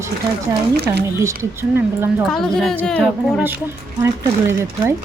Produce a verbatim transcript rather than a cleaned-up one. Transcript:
সেটা যাইনি, কারণ এই বৃষ্টির জন্য আমি বললাম যে অত দূর আর যেতে হবে না, বেশ অনেকটা দূরে যেতে হয়।